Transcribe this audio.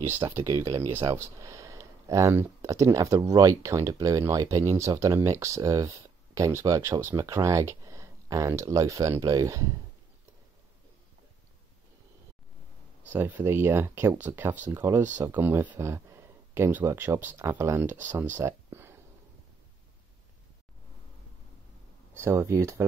You just have to Google him yourselves. I didn't have the right kind of blue in my opinion, so I've done a mix of Games Workshop's Macragge and Lothern Blue. So for the kilts of cuffs and collars, I've gone with Games Workshop's Averland Sunset. So I've used